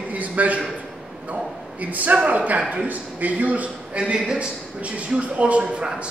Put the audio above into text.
Is measured. No? In several countries, they use an index which is used also in France.